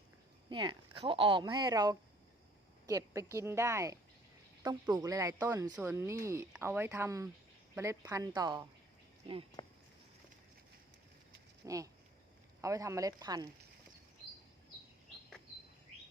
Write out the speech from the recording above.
เนี่ยเขาออกมาให้เรา เก็บไปกินได้ ต้องปลูกหลาย ๆ ต้น ส่วนนี่เอาไว้ทำเมล็ดพันธุ์ต่อ นี่ นี่ เอาไว้ทำเมล็ดพันธุ์